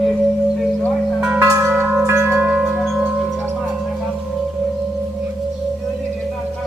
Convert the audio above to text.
100 ตาราง นะครับ ซื้อที่ดินด้านข้าง